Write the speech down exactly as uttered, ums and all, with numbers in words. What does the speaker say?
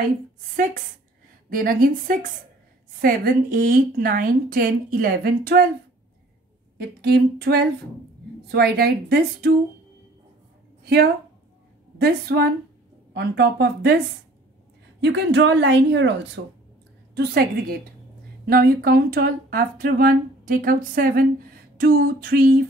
Six. Then again six, seven, eight, nine, ten, eleven, twelve. It came twelve. So I write this two here, this one on top of this. You can draw a line here also to segregate. Now you count all. After one, take out seven, two, three,